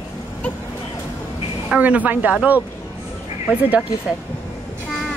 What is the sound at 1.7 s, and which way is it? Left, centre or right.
Speech, centre.